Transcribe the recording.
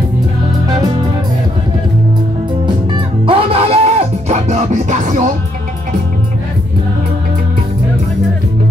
On allait, dans bitasyon.